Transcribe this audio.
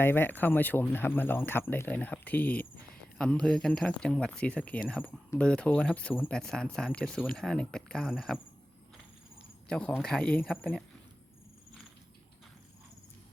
แวะเข้ามาชมนะครับ มาลองขับได้เลยนะครับ ที่ อำเภอกันทรลักษ์จังหวัดศรีสะเกษนะครับผมเบอร์โทรนะครับ 0833705189 นะครับ เจ้าของขายเองครับตัวเนี้ย